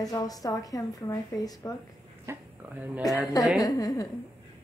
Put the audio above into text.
I'll stalk him for my Facebook. Yeah, go ahead and add me.